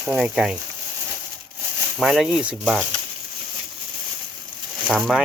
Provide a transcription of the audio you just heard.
เครื่องในไก่ ไม้ละ20 บาท สามไม้